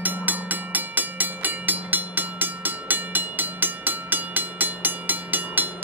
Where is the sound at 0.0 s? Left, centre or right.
Right.